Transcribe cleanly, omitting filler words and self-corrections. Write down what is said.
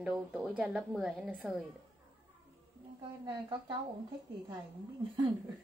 Độ tuổi cho lớp 10 hay là sời. Các cháu cũng thích thì thầy cũng biết.